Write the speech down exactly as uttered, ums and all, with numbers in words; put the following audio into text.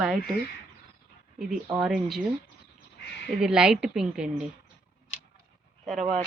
White, ఇది orange, ఇది light pink అండి. తర్వాత.